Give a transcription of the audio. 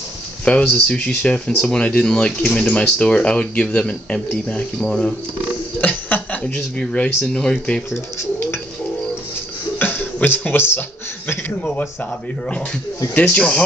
If I was a sushi chef and someone I didn't like came into my store, I would give them an empty makimono. It'd just be rice and nori paper. With wasabi, make them a wasabi roll. This your